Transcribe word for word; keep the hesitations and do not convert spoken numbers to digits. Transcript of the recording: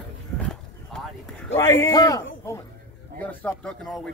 Right hand. Time. Hold it. You gotta stop ducking all the way.